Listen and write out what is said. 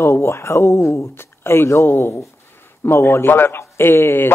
57، ئەی لۆ مەوالید. بەڵێ.